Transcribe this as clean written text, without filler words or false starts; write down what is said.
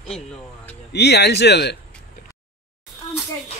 ઈ નો હાલે. ઈ હાલશે હવે. આમ.